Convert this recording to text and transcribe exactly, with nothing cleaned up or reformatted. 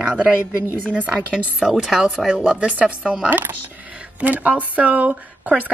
Now that I've been using this, I can so tell. So I love this stuff so much. And then also, of course,